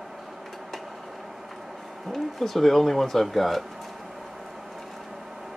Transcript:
I think those are the only ones I've got.